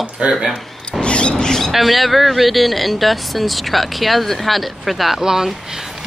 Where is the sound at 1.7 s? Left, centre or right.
Centre.